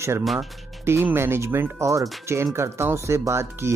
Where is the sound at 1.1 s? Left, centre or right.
Right.